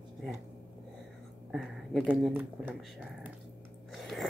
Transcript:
Ayan. Gaganyanin ko lang siya.